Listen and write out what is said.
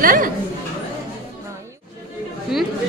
ना।